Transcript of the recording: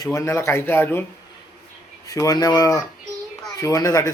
शिवण्याला खायचं आहे अजून. शिवण्यासाठी.